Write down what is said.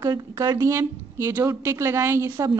कर दिए हैं, ये जो टिक लगाए हैं ये सब।